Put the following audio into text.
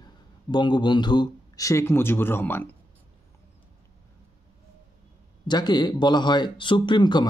বঙ্গবন্ধু শেখ মুজিবুর রহমান, যাকে বলা হয় সুপ্রিম।